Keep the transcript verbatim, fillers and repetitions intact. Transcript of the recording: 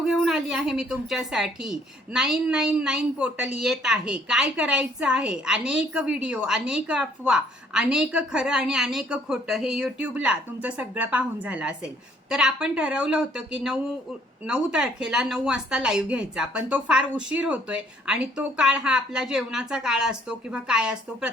घेऊन आली आहे मी तुमच्यासाठी. Nine nine nine portal येत आहे. काय करायचं आहे? अनेक व्हिडिओ, अनेक अफवा, अनेक खरं आणि अनेक खोटं हे यूट्यूबला तुमचं सगळं पाहून झालं असेल. तर आपण ठरवलं होतं की नऊ नऊ तारखेला नऊ वाजता लाईव्ह घ्यायचा, पण तो फार उशीर होतोय आणि तो काळ हा आपला जेवणाचा काळ असतो किंवा काय असतो.